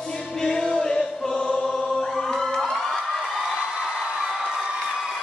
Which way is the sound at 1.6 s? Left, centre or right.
Centre.